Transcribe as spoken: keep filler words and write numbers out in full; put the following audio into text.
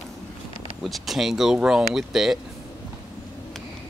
Which can't go wrong with that.